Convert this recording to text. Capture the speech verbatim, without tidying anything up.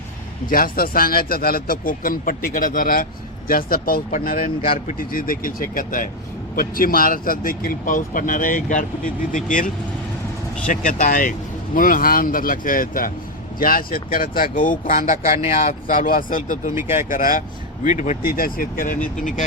जास्त सांगायचं झालं तर कोकणपट्टीकडे जरा जास्त पाऊस पडणार आहे आणि गारपिटीची देखील शक्यता आहे. पश्चिम महाराष्ट्रात देखील पाऊस पडणार आहे, गारपिटीची देखील शक्यता आहे. म्हणून हा अंदाज लक्षात घ्यायचा. ज्या शेतकऱ्याचा गहू कांदा काढणे आज चालू असेल तर तुम्ही काय करा, वीट भट्टीच्या शेतकऱ्यांनी तुम्ही काय.